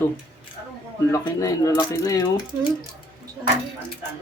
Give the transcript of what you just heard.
Ang laki na eh, lalaki na eh, oh. Hmm?